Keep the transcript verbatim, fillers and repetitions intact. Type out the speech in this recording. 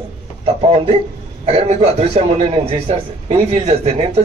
తప్ప ఉంది. అక్కడ మీకు అదృష్టం ఉంది, నేను చేసిన మీ ఫీల్ చేస్తే నేను.